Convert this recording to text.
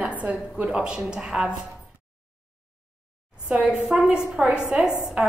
That's a good option to have. So from this process,